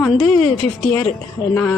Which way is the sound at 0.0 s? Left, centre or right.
Centre.